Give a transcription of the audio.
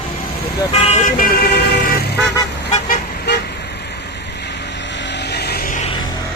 এটা নতুন হইতেছে।